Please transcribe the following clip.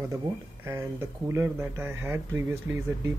Motherboard, and the cooler that I had previously is a D.